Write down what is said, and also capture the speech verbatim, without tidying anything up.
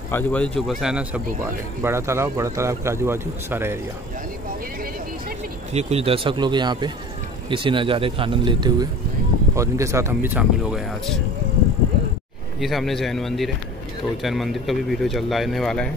आजू बाजू जो बसा है ना सब भोपाल है। बड़ा तालाब, बड़ा तालाब के आजू बाजू सारा एरिया। ये कुछ दर्शक लोग यहाँ पे इसी नज़ारे का आनंद लेते हुए और इनके साथ हम भी शामिल हो गए आज। ये सामने जैन मंदिर है, तो जैन मंदिर का भी वीडियो जल्द आने वाला है।